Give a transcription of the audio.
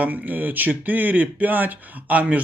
4, 5, а между